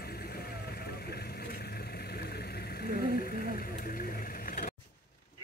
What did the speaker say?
Oh my God.